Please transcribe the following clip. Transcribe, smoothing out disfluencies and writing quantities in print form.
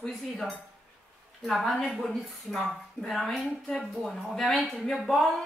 Squisito. La panna è buonissima, veramente buona. Ovviamente il mio bonus.